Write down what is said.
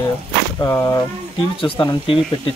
TV చూస్తానని TV పెట్టి.